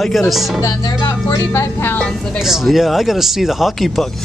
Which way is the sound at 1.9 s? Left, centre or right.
Centre.